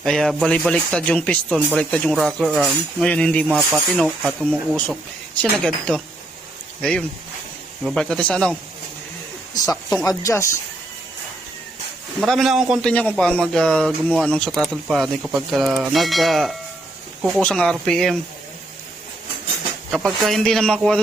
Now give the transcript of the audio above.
Kaya balibaliktad yung piston, baliktad yung rocker arm. Ngayon hindi mapatino at umuusok. Sinagad to. Ayun. Ibabalik natin sa ano. Saktong adjust. Marami na akong content niya kung paano gumawa ng sa throttle body kapag kukusang RPM. Kapag ka hindi na makuha.